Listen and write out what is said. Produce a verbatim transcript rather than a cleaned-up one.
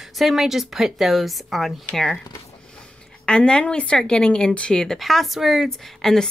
So I might just put those on here. And then we start getting into the passwords and the